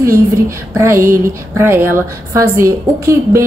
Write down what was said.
Livre para ele, para ela fazer o que bem.